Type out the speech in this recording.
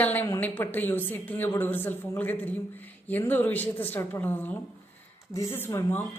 முன்னை பற்றி யோசி, think about yourself. உங்களுக்கே தெரியும், எந்த ஒரு விஷயத்தை start பண்ணுறதுனாலும். This is my mom.